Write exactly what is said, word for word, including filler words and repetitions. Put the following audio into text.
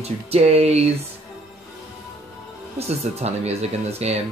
Two days. This is a ton of music in this game.